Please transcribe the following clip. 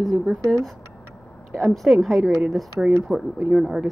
Zuberfizz. I'm staying hydrated. That's very important when you're an artist.